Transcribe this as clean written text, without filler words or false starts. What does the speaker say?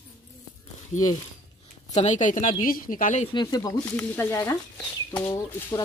ये सनई का इतना बीज निकाले, इसमें से बहुत बीज निकल जाएगा, तो इसको।